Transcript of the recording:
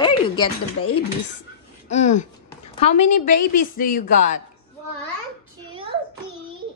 Where you get the babies? How many babies do you got? 1, 2, 3.